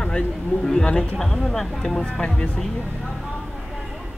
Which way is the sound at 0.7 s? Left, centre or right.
Centre.